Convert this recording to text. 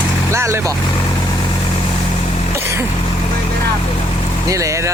ราดเลยบ่ ทำไมไม่ราดเลยล่ะ นี่แหละ